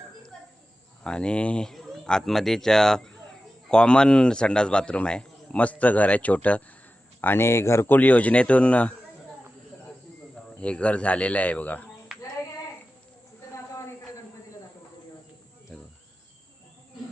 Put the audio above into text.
आणि आतमध्येच कॉमन संडास बाथरूम आहे. मस्त घर आहे छोटं आणि घरकुल योजनेतून हे घर झालेलं आहे बघा. हे बघा.